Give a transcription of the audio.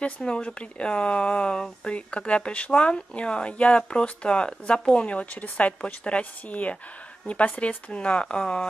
Соответственно, уже когда я пришла, я просто заполнила через сайт Почты России непосредственно.